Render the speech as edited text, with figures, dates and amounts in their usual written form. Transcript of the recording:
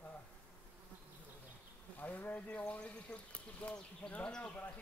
Are you ready already to go to head back? No, but I think.